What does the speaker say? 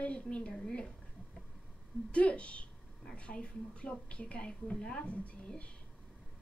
Is het minder leuk. Dus, maar ik ga even mijn klokje kijken hoe laat het is.